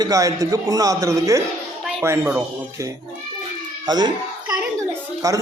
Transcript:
காயத்துக்கு புண்ணு ஆத்துறதுக்கு பயன்படும். ஓகே. அது கருந்துளசி.